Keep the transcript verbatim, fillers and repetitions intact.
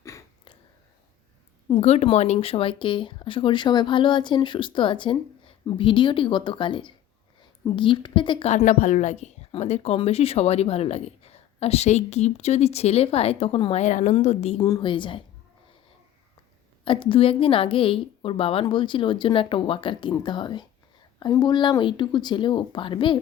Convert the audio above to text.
Good morning সবাইকে, আশা করি সবাই ভালো আছেন, সুস্থ আছেন। ভিডিওটি গতকালের। গিফট পেতে কার না ভালো লাগে? আমাদের কম বেশি সবারই ভালো লাগে। আর সেই গিফট যদি ছেলে পায় তখন মায়ের আনন্দ দ্বিগুণ হয়ে যায়। আজ দু একদিন আগেই ওর বাবান বলছিল ওর জন্য একটা ওয়াকার কিনতে হবে। আমি বললাম এইটুকু ছেলে ও পারবে?